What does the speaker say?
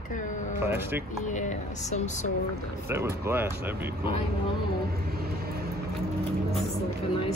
Plastic? Yeah, some sort of. If that was glass, that'd be cool. I know. This is like a nice.